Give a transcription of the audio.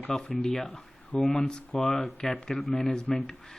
Of India, Humans Capital Management.